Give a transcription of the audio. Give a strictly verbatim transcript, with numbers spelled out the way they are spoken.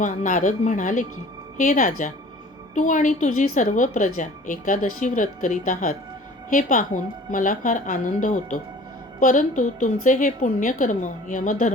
नारद म्हणाले की, हे राजा, तू आणि तुझी सर्व प्रजा एकादशी व्रत करीत आहात हे पाहून मला फार आनंद होतो. परंतु तुमचे हे पुण्यकर्म यमधर्म.